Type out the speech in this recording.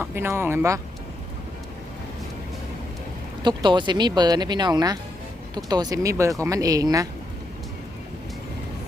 พี่น้องเห็นบ่ ทุกโตสิมีเบอร์นะพี่น้องนะ ทุกโตสิมีเบอร์ของมันเองนะ